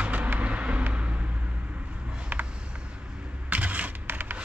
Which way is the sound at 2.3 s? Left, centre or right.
Right.